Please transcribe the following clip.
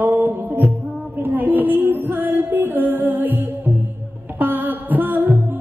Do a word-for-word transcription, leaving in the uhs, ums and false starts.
เสด็จพ่อเป็นไร มีพันที่เอ่ย ปากคำ